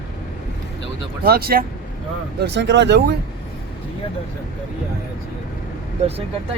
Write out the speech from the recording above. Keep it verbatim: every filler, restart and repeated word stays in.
જવું તો પડશે. હા અક્ષયા, દર્શન કરવા જવું હે? દર્શન કરી આવ્યા છીએ. દર્શન કરતા.